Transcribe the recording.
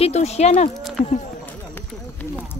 Tsis tu siab na.